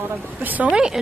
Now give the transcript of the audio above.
There's so many.